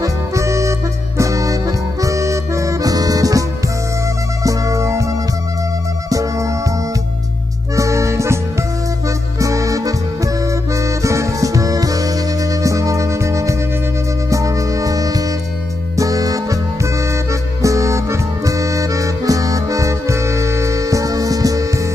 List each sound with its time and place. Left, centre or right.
0.0 s music: right
7.7 s music: right